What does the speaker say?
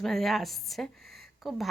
মাঝে আসছে, খুব।